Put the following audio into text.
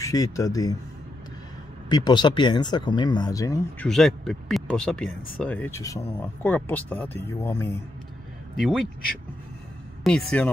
Uscita di Pippo Sapienza come immagini, Giuseppe Pippo Sapienza, e ci sono ancora postati gli uomini di Witch. Iniziano.